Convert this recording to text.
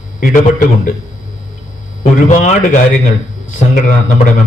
ഇടപെട്ടുകൊണ്ട് ഒരുപാട് കാര്യങ്ങൾ സംഘടന നമ്മുടെ.